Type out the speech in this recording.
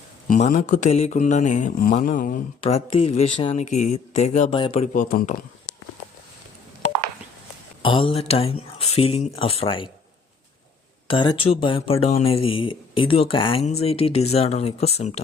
మనకు తెలియకుండానే మనం ప్రతి విషయానికి తెగ భయపడిపోతుంటాం. All the time feeling afraid. తరచూ భయపడడం అనేది ఇది ఒక యాంగ్జైటీ డిజార్డర్ యొక్క సిమ్టమ్.